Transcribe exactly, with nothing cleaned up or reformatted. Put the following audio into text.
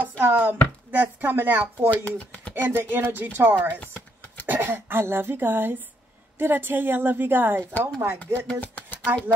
Um, that's coming out for you in the energy, Taurus. I love you guys. Did I tell you I love you guys? Oh my goodness. I love